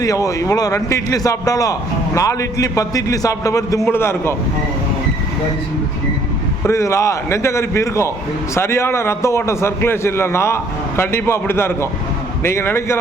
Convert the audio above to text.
இவ்வளோ 2 இட்லி சாப்பிட்டாலும் 4 இட்லி 10 இட்லி சாப்பிட்ட மாதிரி திம்முன்னு தான் இருக்கும். புரியுதுங்களா? நெஞ்சக்கரிப்பு இருக்கும். சரியான ரத்த ஓட்டம் சர்க்குலேஷன் இல்லைன்னா கண்டிப்பாக அப்படி தான் இருக்கும். நீங்கள் நினைக்கிற.